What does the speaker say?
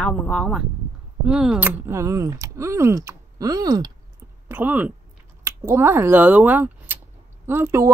Mà ngon mà. Không, cô nói thành lời luôn á. Nó chua.